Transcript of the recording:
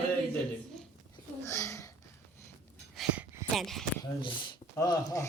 Nereye gidelim? Sen. Hadi. Ah ah.